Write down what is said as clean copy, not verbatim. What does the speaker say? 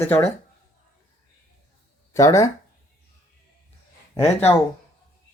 चावड्या चावड्या, ए चाऊ.